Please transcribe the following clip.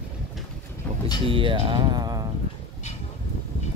Một cái xe.